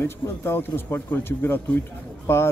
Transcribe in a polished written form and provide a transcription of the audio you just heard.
Implantar o transporte coletivo gratuito para